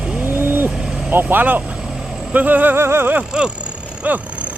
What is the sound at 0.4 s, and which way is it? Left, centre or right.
Vehicle, right.